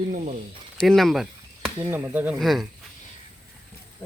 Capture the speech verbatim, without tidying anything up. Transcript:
তিন নম্বর। তিন নাম্বার। তিন নম্বর দেখেন। হ্যাঁ।